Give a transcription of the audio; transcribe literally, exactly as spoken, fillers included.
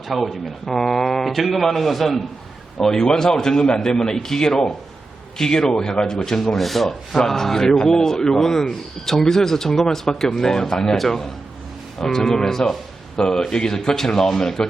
차가워지면. 어. 점검하는 것은 어, 육안상으로 점검이 안 되면 이 기계로 기계로 해가지고 점검을 해서 교환 아, 주기를 요거 판단해서 요거는 정비소에서 점검할 수밖에 없네요. 어, 당연하지. 그죠? 어, 점검을 해서 그 여기서 교체로 나오면 교체.